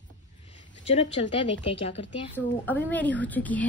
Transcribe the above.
तो चलो अब चलते हैं, देखते हैं क्या करते हैं। तो अभी मेरी हो चुकी है।